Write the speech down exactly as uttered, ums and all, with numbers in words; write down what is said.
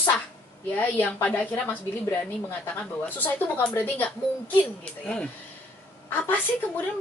Ya, yang pada akhirnya Mas Billy berani mengatakan bahwa susah itu bukan berarti nggak mungkin gitu ya. Hmm. Apa sih kemudian?